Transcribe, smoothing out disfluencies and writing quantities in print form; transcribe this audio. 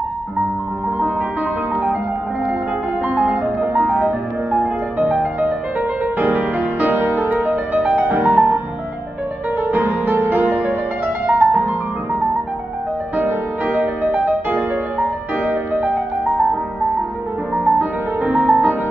(no speech)